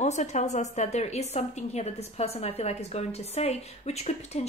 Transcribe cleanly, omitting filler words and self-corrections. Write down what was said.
Also tells us that there is something here that this person, I feel like, is going to say, which could potentially